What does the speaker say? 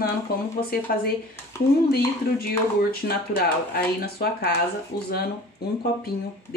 Como você fazer 1 litro de iogurte natural aí na sua casa, usando um copinho.